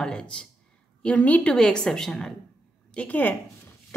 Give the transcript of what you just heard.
Knowledge. You need to be exceptional. ठीक है।